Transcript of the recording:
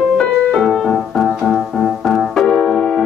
(no speech)